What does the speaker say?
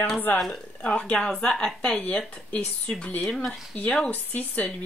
organza à paillettes est sublime. Il y a aussi celui